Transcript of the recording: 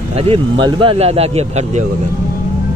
खाली मलबा ला ला के भर दे अगर।